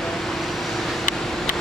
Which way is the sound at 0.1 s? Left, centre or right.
Centre.